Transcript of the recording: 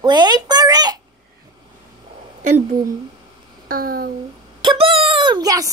Wait for it. And boom. Oh. Kaboom! Yes!